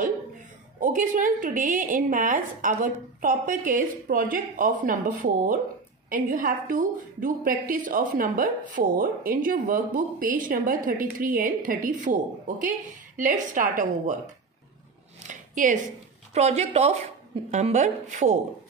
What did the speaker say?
Okay students, today in maths our topic is project of number 4, and you have to do practice of number 4 in your workbook, page number 33 and 34. Okay, let's start our work. Yes, project of number 4.